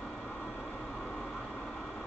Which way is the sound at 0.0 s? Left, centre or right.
Centre.